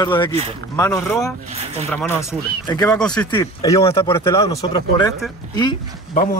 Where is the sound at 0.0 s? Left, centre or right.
Centre.